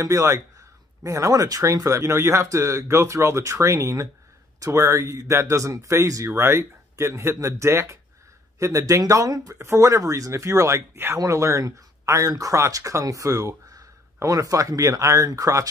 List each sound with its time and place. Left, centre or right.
0.0 s speech: right
6.3 s speech: right
9.6 s speech: right